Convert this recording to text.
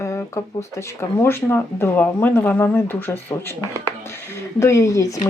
капусточка, можна два. У мене вона не дуже сочна. До яєць ми